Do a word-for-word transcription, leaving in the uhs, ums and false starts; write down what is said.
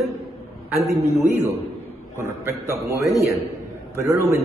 Han disminuido con respecto a cómo venían, pero han aumentado.